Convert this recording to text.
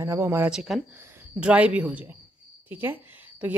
ना वो हमारा चिकन ड्राई भी हो जाए, ठीक है। तो ये।